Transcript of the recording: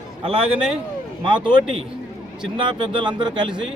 అలాగనే మా తోటి చిన్న పెద్దలందరూ కలిసి.